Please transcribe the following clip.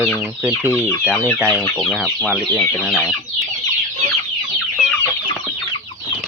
บิ่งพื้นที่การเลี้ยงไก่ของผมนะครับ ว่าเลี้ยงเป็นจั่งใด